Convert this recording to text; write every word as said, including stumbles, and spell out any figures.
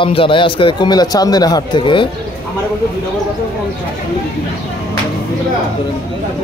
দাম জানাই আজকে কুমিল্লা চান্দিনা হাট থেকে।